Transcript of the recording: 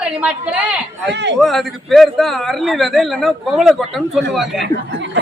நீ மாட்டிக்கிற? ஐயோ, அதுக்கு பேர் தான் அரளி விதை, இல்லைன்னா கோவல கொட்டைன்னு சொல்லுவாங்க.